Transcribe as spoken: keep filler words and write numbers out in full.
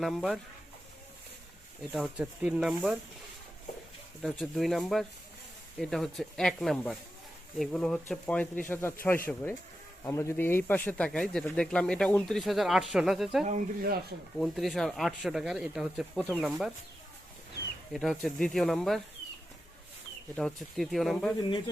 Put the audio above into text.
Number, এটা হচ্ছে তিন নাম্বার, এটা হচ্ছে দুই নাম্বার, এটা হচ্ছে এক নাম্বার। এগুলো হচ্ছে পঁয়ত্রিশ হাজার ছয়শো করে। আমরা যদি এই পাশে তাকাই, যেটা দেখলাম এটা উনত্রিশ হাজার আটশো না চাচা? উনত্রিশ হাজার আটশো। উনত্রিশ হাজার আটশো টাকার। এটা হচ্ছে প্রথম নাম্বার, এটা হচ্ছে দ্বিতীয় নাম্বার, এটা হচ্ছে তৃতীয় নাম্বার।